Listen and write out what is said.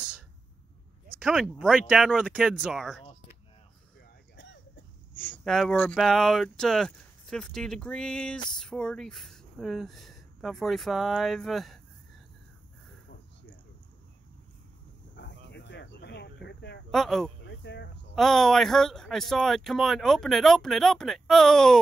It's coming right down where the kids are. We're about 50 degrees, 40, about 45. Uh-oh. Oh, I saw it. Come on, open it, open it, open it. Oh!